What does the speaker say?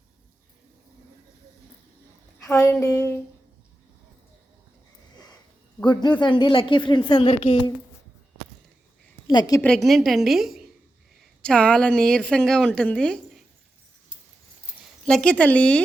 Hi అండి, good news అండి lucky friends అందరికీ. లక్కీ ప్రెగ్నెంట్ అండి, చాలా నీరసంగా ఉంటుంది లక్కీ తల్లి.